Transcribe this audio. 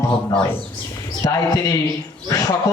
সম্ভব নয়। তাই তিনি সকল।